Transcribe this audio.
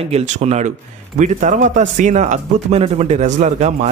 గెలుచుకున్నాడు. వీటి తర్వాత సీనా అద్భుతమైనటువంటి రెజ్లర్గా.